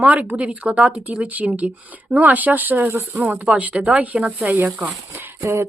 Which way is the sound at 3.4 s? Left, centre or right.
Right.